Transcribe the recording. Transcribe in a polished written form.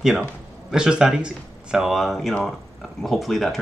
You know, it's just that easy. So, you know, hopefully that